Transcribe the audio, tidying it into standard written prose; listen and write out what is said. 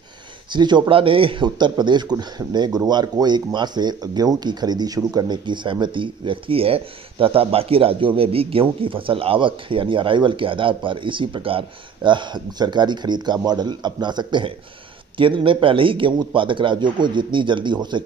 श्री चोपड़ा ने उत्तर प्रदेश ने गुरुवार को 1 मार्च से गेहूं की खरीदी शुरू करने की सहमति व्यक्त की है तथा बाकी राज्यों में भी गेहूं की फसल आवक यानी अराइवल के आधार पर इसी प्रकार सरकारी खरीद का मॉडल अपना सकते हैं। केंद्र ने पहले ही गेहूं उत्पादक राज्यों को जितनी जल्दी हो सके।